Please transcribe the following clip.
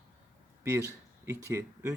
1, 2, 3.